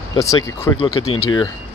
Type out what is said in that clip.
Let's take a quick look at the interior.